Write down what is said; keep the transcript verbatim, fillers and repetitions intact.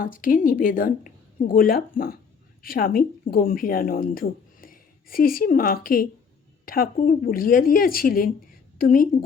আজকের নিবেদন গোলাপ মা, স্বামী গম্ভীরানন্দ। শ্রী শ্রী মাকে ঠাকুর বলিয়া দিয়াছিলেন, তুমি।